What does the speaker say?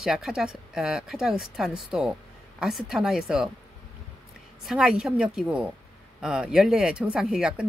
카자흐스탄 수도 아스타나에서 상하이 협력기구 연례 정상회의가.